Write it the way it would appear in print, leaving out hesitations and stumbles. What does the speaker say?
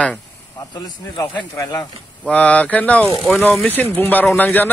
45 minute rao khe krailang. Wa, khe nao oino machine bungba rao nangja na.